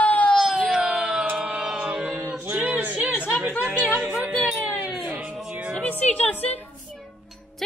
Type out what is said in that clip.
Cheers, cheers. Happy birthday, happy birthday. Let me see, Johnson.